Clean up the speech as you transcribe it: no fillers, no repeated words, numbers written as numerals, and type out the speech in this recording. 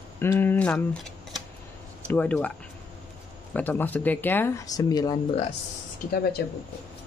6 22. Bottom of the deck-nya 19. Kita baca buku.